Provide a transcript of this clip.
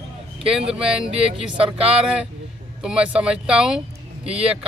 केंद्र में एनडीए की सरकार है, तो मैं समझता हूं कि ये।